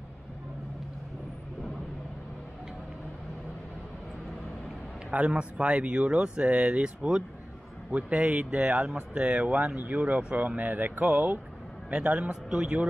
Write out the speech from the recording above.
Almost €5 this food. We paid almost €1 from the Coke, and almost €2.